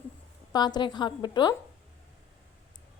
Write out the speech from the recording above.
ಪಾತ್ರೆಗೆ ಹಾಕಿಬಿಟ್ಟು.